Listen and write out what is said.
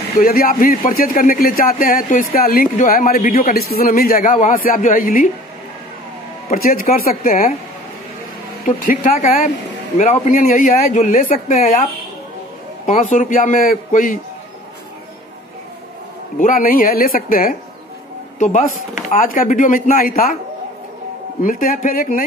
तो यदि आप भी परचेज करने के लिए चाहते हैं तो इसका लिंक जो है हमारे वीडियो का डिस्क्रिप्शन में मिल जाएगा, वहां से आप जो है इजीली परचेज कर सकते हैं। तो ठीक ठाक है, मेरा ओपिनियन यही है, जो ले सकते हैं आप 500 रुपया में कोई बुरा नहीं है, ले सकते हैं। तो बस आज का वीडियो में इतना ही था, मिलते हैं फिर एक नई।